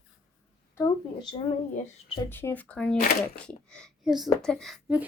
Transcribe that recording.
To bierzemy jeszcze ciężkanie rzeki. Jezu, te